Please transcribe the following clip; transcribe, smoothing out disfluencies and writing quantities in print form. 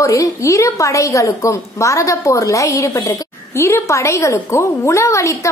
போரில் இரு படைகளுக்கும், பாரத போர்ல ஈடுபட்டிருக்க இரு படைகளுக்கும் உணவளித்த